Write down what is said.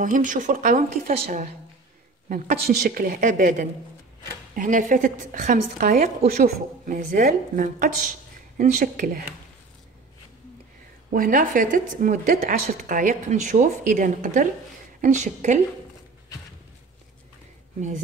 المهم شوفوا القوام كيفاش راه، ما نقدش نشكله ابدا. هنا فاتت 5 دقائق وشوفوا مازال ما نقدش نشكله. وهنا فاتت مدة 10 دقائق، نشوف إذا نقدر نشكل.